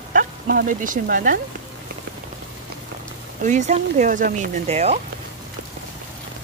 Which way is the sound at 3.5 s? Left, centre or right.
Right.